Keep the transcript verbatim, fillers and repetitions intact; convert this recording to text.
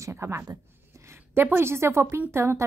A camada. Depois disso, eu vou pintando, tá?